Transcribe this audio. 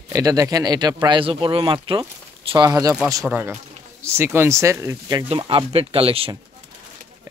এটা দেখেন, এটা প্রাইসও পড়বে মাত্র 6500 টাকা। সিকোয়েন্সের একদম আপডেট কালেকশন।